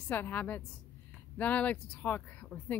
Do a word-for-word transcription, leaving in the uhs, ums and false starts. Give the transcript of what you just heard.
Set habits. Then I like to talk or think.